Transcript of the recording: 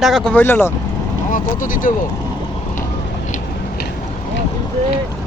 টাকা বইল। আমার কত দিতে হবো?